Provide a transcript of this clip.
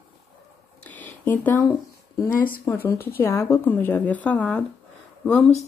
Então, nesse conjunto de água, como eu já havia falado, vamos